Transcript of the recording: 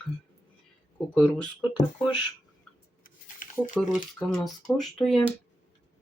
Кукурузку також. Кукурузка у нас коштує.